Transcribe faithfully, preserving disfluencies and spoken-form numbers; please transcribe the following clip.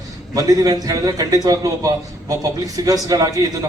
ಬಂದಿದೀವಿ ಅಂತ ಹೇಳಿದ್ರೆ, ಖಂಡಿತವಾಗ್ಲೂ ಒಬ್ಬ ಒಬ್ಬ ಪಬ್ಲಿಕ್ ಫಿಗರ್ಸ್ ಗಳಾಗಿ ಇದು.